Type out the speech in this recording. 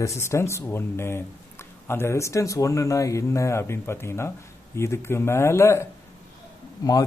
Resistance 1. அந்த resistance 1னா என்ன அப்படின்னு பார்த்தீங்கன்னா, இதுக்கு மேலே.